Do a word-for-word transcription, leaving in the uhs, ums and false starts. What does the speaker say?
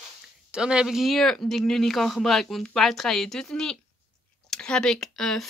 Dan heb ik hier, die ik nu niet kan gebruiken, want paardrijden doet het niet. Heb ik uh,